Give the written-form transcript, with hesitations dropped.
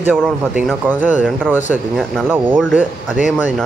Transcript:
எவ்வளோன்னு பார்த்தீங்கன்னா குறைஞ்சது 2.5 வருஷம் இருக்குங்க. நல்லா ஓல்டு, அதே மாதிரி.